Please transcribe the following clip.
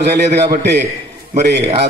చేయలేదు కాబట్టి మరి ఆ.